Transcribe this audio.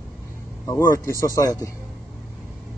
A worthless society.